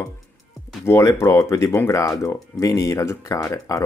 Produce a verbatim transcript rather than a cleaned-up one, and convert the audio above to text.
vuole proprio di buon grado venire a giocare a Roma.